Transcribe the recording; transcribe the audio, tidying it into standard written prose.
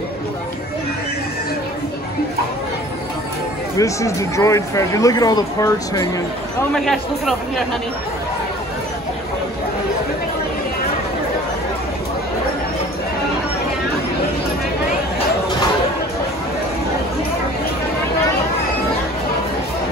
This is the Droid Factory. Look at all the parts hanging. Oh my gosh, look at over here, honey.